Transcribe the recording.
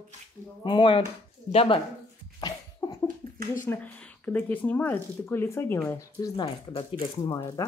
Моют. Давай. Вечно, когда тебя снимают, ты такое лицо делаешь. Ты же знаешь, когда тебя снимают, да?